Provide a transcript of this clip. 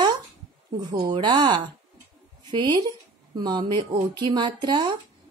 घोड़ा। फिर म में ओ की मात्रा।